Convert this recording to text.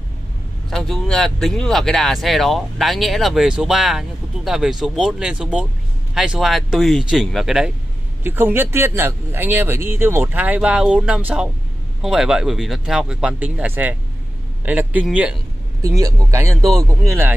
Xong chúng ta tính vào cái đà xe đó, đáng nhẽ là về số 3 nhưng chúng ta về số 4, lên số 4 hay số 2 tùy chỉnh vào cái đấy, chứ không nhất thiết là anh em phải đi từ 1 2 3 4 5 6, không phải vậy, bởi vì nó theo cái quán tính đà xe. Đây là kinh nghiệm của cá nhân tôi cũng như là.